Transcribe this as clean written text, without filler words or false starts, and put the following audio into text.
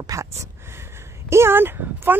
Pets. And fun.